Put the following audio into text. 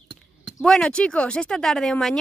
Bueno, chicos, esta tarde o mañana.